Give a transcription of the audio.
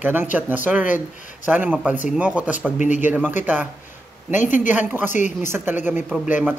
Ka ng chat na, "Sir Red, sana mapansin mo ko," tapos pag binigyan naman kita, naintindihan ko kasi minsan talaga may problema.